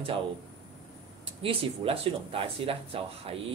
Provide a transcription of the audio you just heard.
就於是乎咧，孫龍大師咧就喺。